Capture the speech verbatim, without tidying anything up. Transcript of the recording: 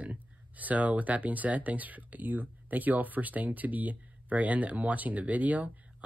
So with that being said, thanks you, thank you all for staying to the very end and watching the video.